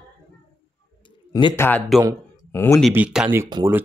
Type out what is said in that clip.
Ne t'a dɔn mun de b'i kan ni kunkolo.